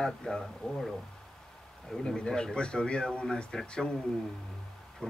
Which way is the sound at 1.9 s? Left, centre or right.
Centre.